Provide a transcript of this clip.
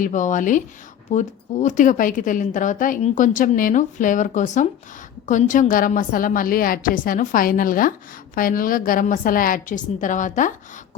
వెళ్ళిపోవాలి. పూర్తిగా పైకి తేలిన తర్వాత ఇంకొంచెం నేను ఫ్లేవర్ కోసం కొంచెం గరం మసాలా మళ్ళీ యాడ్ చేశాను. ఫైనల్గా గరం మసాలా యాడ్ చేసిన తర్వాత.